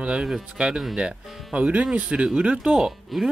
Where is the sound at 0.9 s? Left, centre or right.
Right.